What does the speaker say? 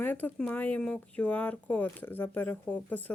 Ми тут маємо QR-код за.